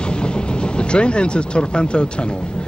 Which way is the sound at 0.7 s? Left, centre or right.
Left.